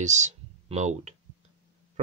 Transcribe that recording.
This mode.